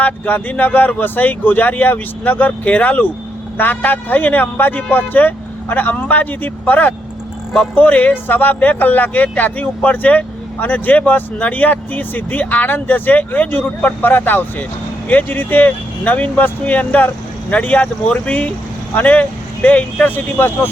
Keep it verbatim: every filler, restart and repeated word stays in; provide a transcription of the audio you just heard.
ગાંધીનગર, વસઈ, ગોજારિયા, વિસનગર, ખેરાલુ, દાંતા થઈ અને અંબાજી પહોંચશે અને અંબાજીથી પરત બપોરે સવા બે કલાકે ત્યાંથી ઉપડશે અને જે બસ નડિયાદથી સીધી આણંદ જશે એ જ રૂટ પર પરત આવશે. એ જ રીતે નવીન બસની અંદર નડિયાદ મોરબી અને બે ઇન્ટરસિટી બસનો.